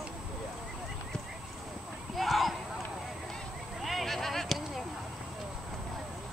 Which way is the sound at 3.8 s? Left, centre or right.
Centre.